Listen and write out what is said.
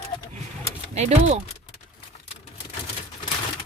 ไหนดู